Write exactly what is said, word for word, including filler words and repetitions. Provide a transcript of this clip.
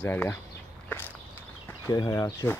Güzel ya. Köy hayatı çok.